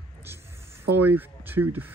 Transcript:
5-2 defeat.